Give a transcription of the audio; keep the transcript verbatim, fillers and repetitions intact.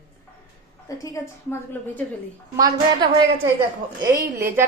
তা ঠিক আছে, মাছগুলো ভেজে ফেলি। মাছ ভাজাটা হয়ে গেছে, এই দেখো, এই লেজার।